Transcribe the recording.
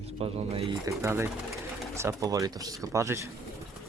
Sparzone i tak dalej. Trzeba powoli to wszystko parzyć.